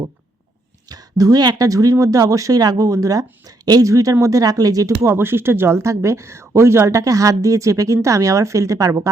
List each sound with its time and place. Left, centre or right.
0.9 s speech: right
5.0 s speech: right